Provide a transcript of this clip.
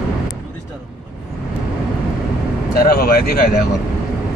Tourist আর তারা হবাইদি ফায়দা করবো।